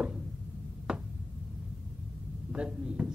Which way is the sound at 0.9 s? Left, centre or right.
Centre.